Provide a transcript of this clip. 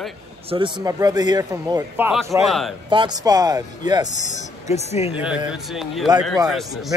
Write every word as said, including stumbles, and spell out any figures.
So this is my brother here from what, Fox, right? Fox five. Fox five, yes. Good seeing you, man. Yeah, good seeing you. Likewise. Merry Christmas.